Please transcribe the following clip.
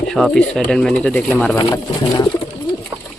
সব স্পাইডারম্যানই তো দেখলে মারবার লাগতেছে না।